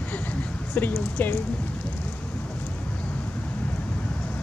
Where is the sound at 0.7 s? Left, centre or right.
Left.